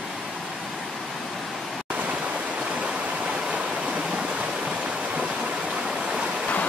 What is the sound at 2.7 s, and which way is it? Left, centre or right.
Stream, right.